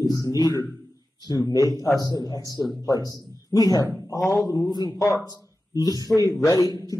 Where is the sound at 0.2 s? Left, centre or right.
Left.